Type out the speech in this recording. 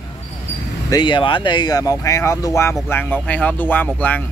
Đi về bển đi rồi một hai hôm tôi qua một lần, một hai hôm tôi qua một lần.